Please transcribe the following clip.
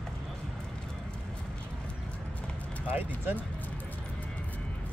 海底针。